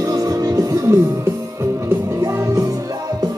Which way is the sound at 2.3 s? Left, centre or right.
Right.